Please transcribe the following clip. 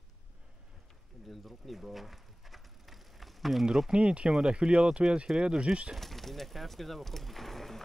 Die drop niet bouwen. Die een drop niet, hetgeen wat jullie alle twee hebben gereden, juist. Ik denk dat jij even dat we kop.